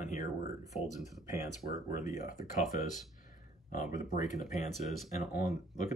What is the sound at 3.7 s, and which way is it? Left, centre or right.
Speech, left.